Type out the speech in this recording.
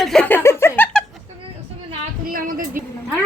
না তুললে আমাদের।